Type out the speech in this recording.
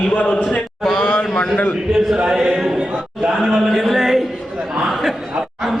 ఇవాళ వచ్చిన Paul mandal. Details రాయలేదు. దానివల్ల.